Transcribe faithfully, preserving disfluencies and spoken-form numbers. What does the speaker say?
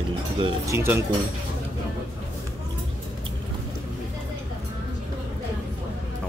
这个金针菇。